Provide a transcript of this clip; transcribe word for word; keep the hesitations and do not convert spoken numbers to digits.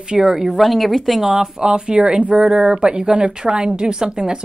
If you're, you're running everything off, off your inverter, but you're gonna try and do something that's